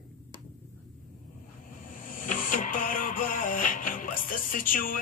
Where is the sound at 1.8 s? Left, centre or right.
Left.